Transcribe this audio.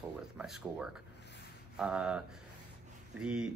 With my schoolwork. The